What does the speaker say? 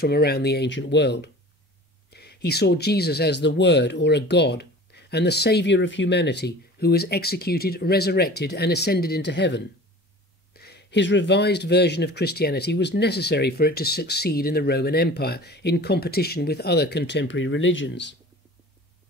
From around the ancient world. He saw Jesus as the Word or a God and the Saviour of humanity who was executed, resurrected and ascended into heaven. His revised version of Christianity was necessary for it to succeed in the Roman Empire in competition with other contemporary religions.